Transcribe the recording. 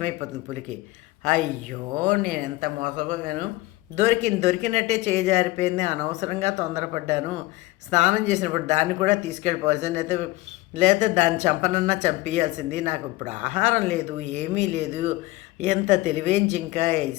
అయిపోతుంది పులికి. అయ్యో, నేను ఎంత మోసపోయాను, దొరికినట్టే చేజారిపోయింది, అనవసరంగా తొందరపడ్డాను. స్నానం చేసినప్పుడు దాన్ని కూడా తీసుకెళ్ళిపోవాల్సింది, లేకపోతే దాన్ని చంపనన్నా చంపేయాల్సింది. నాకు ఇప్పుడు ఆహారం లేదు, ఏమీ లేదు, ఎంత తెలివైన జింక.